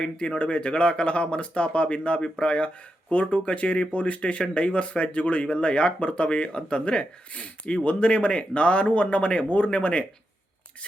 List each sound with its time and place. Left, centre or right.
0.0 s speech: left